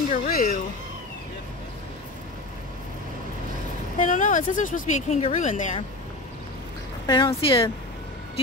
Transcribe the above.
Kangaroo. I don't know. It says there's supposed to be a kangaroo in there. But I don't see a... Do